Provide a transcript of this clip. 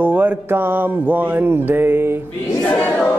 Overcome one day. We shall.